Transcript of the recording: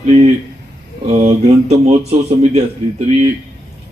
आपली ग्रंथ महोत्सव समिती असली तरी.